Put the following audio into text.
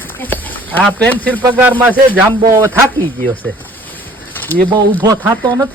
આ પેન્સિલ પગારમાં છે. જાંબો હવે થાકી ગયો છે, એ બહુ ઊભો થતો નથી.